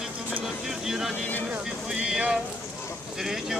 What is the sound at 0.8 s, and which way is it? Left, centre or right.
Speech, centre.